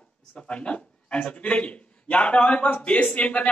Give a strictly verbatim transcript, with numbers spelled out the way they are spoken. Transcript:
इसका final answer. क्योंकि देखिए यहाँ पे हमारे पास बेस सेम करने।